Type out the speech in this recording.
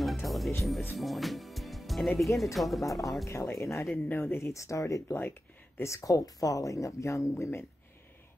On television this morning, and they began to talk about R. Kelly, and I didn't know that he'd started like this cult following of young women.